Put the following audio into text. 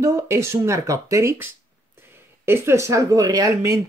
Es un Archaeopteryx. Esto es algo realmente